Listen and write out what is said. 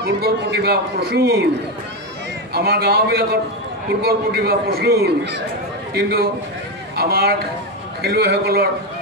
Football প্ৰতিভা প্ৰচুৰ, আমাৰ গাঁওবিলাকত ফুটবল প্ৰতিভা প্ৰচুৰ, কিন্তু আমাৰ খেলুৱৈসকলৰ।